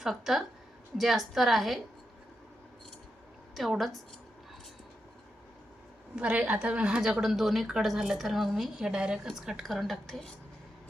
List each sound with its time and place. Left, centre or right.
0.0 s a woman's voice: centre
3.5 s a woman's voice: centre
6.1 s a woman's voice: centre
7.0 s a woman's voice: centre